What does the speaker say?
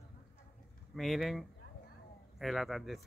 Miren el atardecer.